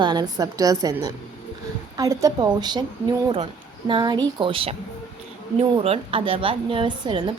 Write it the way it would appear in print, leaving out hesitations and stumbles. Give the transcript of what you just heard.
Receptors എന്ന്. അടുത്ത portion neuron, നാഡീകോശം. Neuron അഥവാ നെർവ് സെൽ എന്ന്.